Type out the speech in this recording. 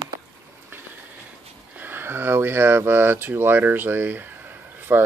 We have two lighters, a fire